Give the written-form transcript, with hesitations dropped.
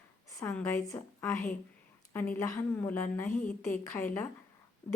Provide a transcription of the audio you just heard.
सांगायचं आहे आणि लहान मुलांनाही ते खायला.